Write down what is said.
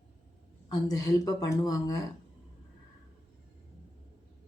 அந்த ஹெல்ப்பை பண்ணுவாங்க.